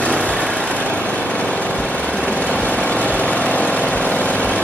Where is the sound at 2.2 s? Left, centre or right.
Left.